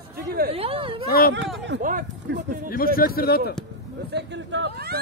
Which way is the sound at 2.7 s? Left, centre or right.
Left.